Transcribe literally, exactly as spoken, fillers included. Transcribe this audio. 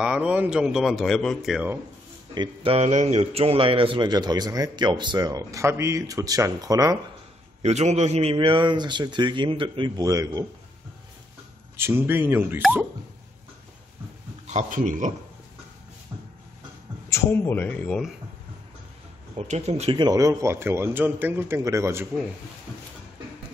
만 원 정도만 더 해볼게요. 일단은 이쪽 라인에서는 이제 더 이상 할 게 없어요. top이 좋지 않거나 요 정도 힘이면 사실 들기 힘들... 이 뭐야 이거? 징배 인형도 있어? 가품인가? 처음 보네 이건. 어쨌든 들긴 어려울 것 같아요. 완전 땡글땡글 해가지고.